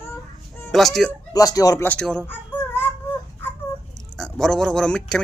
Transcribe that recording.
Plastic plastic ভরো, plastic ভরো, বড় বড় বড় মিথ্যে।